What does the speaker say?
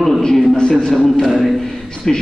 Ma senza puntare specificamente.